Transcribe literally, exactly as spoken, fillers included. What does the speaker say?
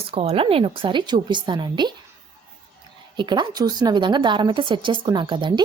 చేసుకోవాలో నేను ఒకసారి చూపిస్తానండి. ఇక్కడ చూస్తున్న విధంగా దారం అయితే సెట్ చేసుకున్నాం కదండి.